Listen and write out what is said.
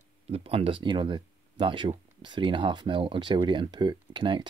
The under, you know, the actual 3.5mm auxiliary input connector.